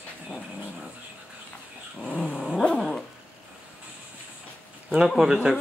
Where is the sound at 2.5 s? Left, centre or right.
Centre.